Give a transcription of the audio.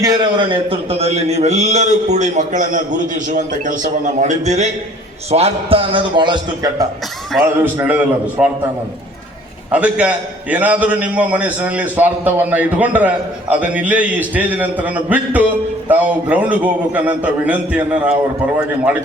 ಅವರ ನೇತೃತ್ವದಲ್ಲಿ ನೀವೆಲ್ಲರೂ ಕೂಡಿ ಮಕ್ಕಳನ್ನು ಗುರುತಿಸುವಂತ ಕೆಲಸವನ್ನ ಮಾಡಿದ್ದೀರಿ. ಸ್ವಾರ್ಥ ಅನ್ನೋದು ಬಹಳಷ್ಟು ಕೆಟ್ಟ, ಬಹಳ ದಿವಸ ನಡೆದಿಲ್ಲ ಅದು ಸ್ವಾರ್ಥ ಅನ್ನೋದು. ಅದಕ್ಕೆ ಏನಾದರೂ ನಿಮ್ಮ ಮನಸ್ಸಿನಲ್ಲಿ ಸ್ವಾರ್ಥವನ್ನ ಇಟ್ಕೊಂಡ್ರೆ ಅದನ್ನಿಲ್ಲೇ ಈ ಸ್ಟೇಜ್ ನಂತರ ಬಿಟ್ಟು ತಾವು ಗ್ರೌಂಡಿಗೆ ಹೋಗ್ಬೇಕನ್ನಂತ ವಿನಂತಿಯನ್ನು ನಾವು ಅವರ ಪರವಾಗಿ ಮಾಡಿ.